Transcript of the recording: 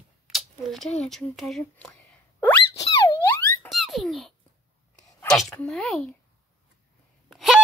Where's the hand sanitizer? Right here, you're getting it. That's mine.